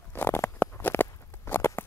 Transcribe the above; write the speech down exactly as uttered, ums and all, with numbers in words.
(no speech)